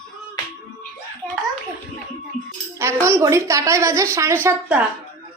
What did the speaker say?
এখন ঘড়ির কাঁটায় বাজে 7:30।